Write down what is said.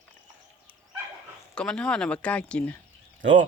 ก็มันฮ้อนน่ะ บ่กล้ากิ๋นน่ะ โอ้